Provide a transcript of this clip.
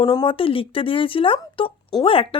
কোনো মতে লিখতে দিয়েছিলাম, তো ও একটা।